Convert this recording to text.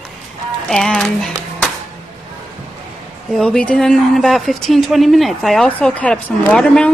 And it will be done in about 15-20 minutes. I also cut up some watermelon.